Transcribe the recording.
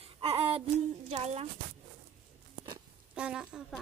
Gialla. No.